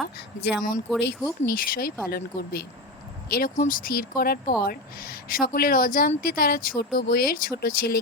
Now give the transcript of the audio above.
যেমন করেই হোক নিশ্চয়ই পালন করবে। এরকম স্থির করার পর সকলের অজান্তে তারা ছোট বউয়ের ছোট ছেলে।